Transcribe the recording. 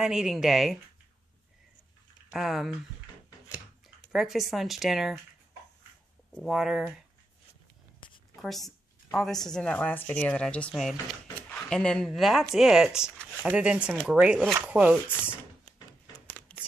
Eating day. Breakfast, lunch, dinner, water. Of course, all this is in that last video that I just made. And then that's it, other than some great little quotes. Let's